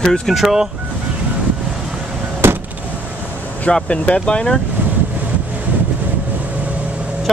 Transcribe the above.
Cruise control, drop in bed liner.